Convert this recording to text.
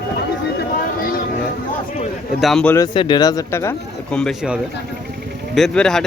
এর দাম বলেছে 1500 টাকা, কম বেশি হবে। বেতবেড়ে হাটে।